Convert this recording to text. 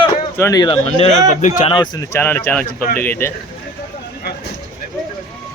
చూడండి, ఇలా Monday public చాలా వస్తుంది. చాలా అంటే చాలా వచ్చింది పబ్లిక్ అయితే.